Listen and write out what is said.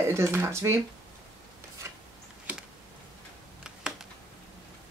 It doesn't have to be.